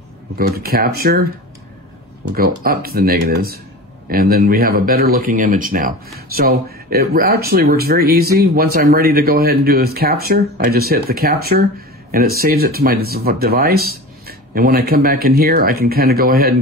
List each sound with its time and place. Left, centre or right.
0.4 s speech: right
2.2 s speech: right